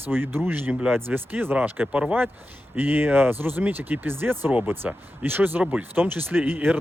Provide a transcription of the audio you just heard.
Свої дружні, блядь, зв'язки з Рашкою порвати і зрозуміти, який піздець робиться, і щось зробити, в тому числі і.